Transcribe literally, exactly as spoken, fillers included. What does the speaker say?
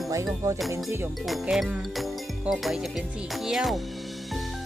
ใบของเขาจะเป็นสีชมพูเข้ม ก็ใบจะเป็นสีเขียว